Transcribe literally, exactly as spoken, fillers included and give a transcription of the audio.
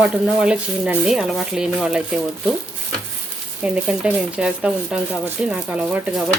అలవాటు ఉన్న వాళ్ళే చేయండి, అలవాటు లేని వాళ్ళైతే వద్దు. ఎందుకంటే మేము చేస్తూ ఉంటాం కాబట్టి, నాకు అలవాటు కాబట్టి.